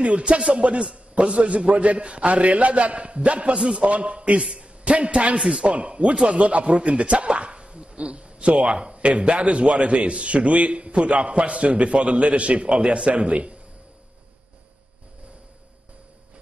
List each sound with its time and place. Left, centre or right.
0.0 s a man's voice: right